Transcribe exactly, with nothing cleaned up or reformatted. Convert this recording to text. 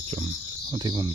좀 어떻게 보면.